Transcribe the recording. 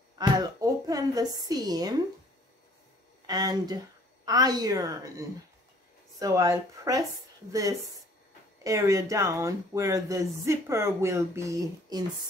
I'll open the seam and iron. So I'll press this area down where the zipper will be installed.